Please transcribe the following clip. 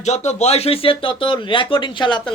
যত বয়স হয়েছে তত রেকর্ড ইনশাল্লাহ আপনার।